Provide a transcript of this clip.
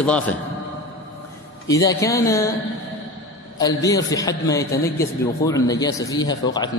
إضافة، إذا كان البئر في حد ما يتنجس بوقوع النجاسة فيها فوقعت.